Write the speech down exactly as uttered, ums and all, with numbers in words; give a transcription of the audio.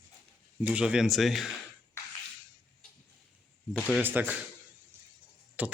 Dużo więcej. Bo to jest tak.